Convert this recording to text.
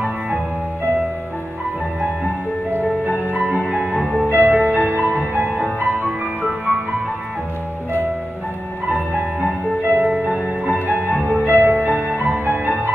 (no speech)